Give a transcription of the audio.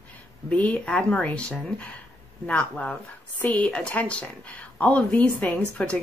B, admiration, not love. C, attention. All of these things put together.